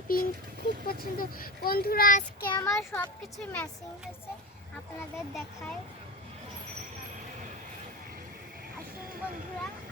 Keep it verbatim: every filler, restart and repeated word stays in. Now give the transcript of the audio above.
Pink খুব পছন্দ। বন্ধুরা, আজকে আমার সব কিছু ম্যাচিং হয়েছে, আপনাদের দেখায়। আসুন বন্ধুরা।